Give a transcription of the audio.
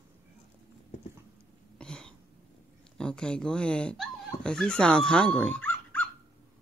Okay, go ahead. Because he sounds hungry.